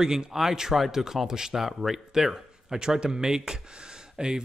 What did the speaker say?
I tried to accomplish that right there. I tried to make a